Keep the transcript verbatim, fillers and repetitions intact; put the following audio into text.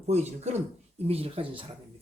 보여지는 그런 이미지를 가진 사람입니다.